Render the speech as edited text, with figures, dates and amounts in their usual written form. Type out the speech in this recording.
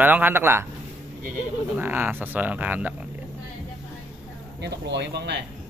Lawan kehendak lah. Iya, iya, iya. Nah, sesuai dengan kehendak. Ini untuk luangnya, Bang, lah.